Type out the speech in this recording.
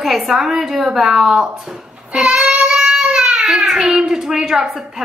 Okay, so I'm gonna do about 15 to 20 drops of